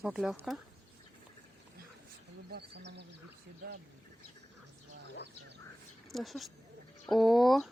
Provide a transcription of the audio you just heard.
Покльовка. Улыбаться она, может быть, всегда будет. Не знаю, Да що ж? О,